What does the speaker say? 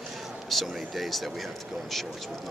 So many days that we have to go in shorts with no